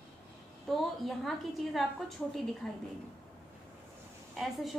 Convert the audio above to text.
तो यहाँ की चीज़ आपको छोटी दिखाई देगी। ऐसे।